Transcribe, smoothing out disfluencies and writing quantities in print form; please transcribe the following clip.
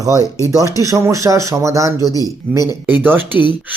হয়। এই 10টি সমস্যার সমাধান যদি মেনে এই 10টি।